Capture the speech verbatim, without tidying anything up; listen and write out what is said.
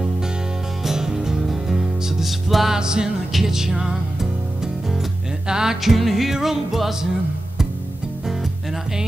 So there's flies in the kitchen, and I can hear 'em buzzing, and I ain't.